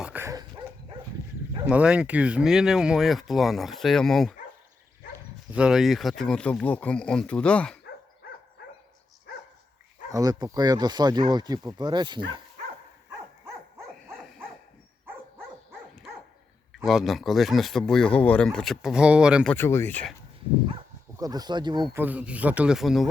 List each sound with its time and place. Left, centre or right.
0.0 s dog: centre
1.6 s speech: centre
5.5 s speech: centre
10.1 s speech: centre
14.1 s dog: centre
16.7 s speech: centre
19.5 s speech: centre
21.2 s speech: centre